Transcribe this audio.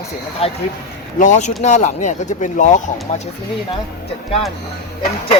เสียงกันท้ายคลิป ล้อชุดหน้าหลังเนี่ยก็จะเป็นล้อของ Marchesini นะ 7 ก้าน M7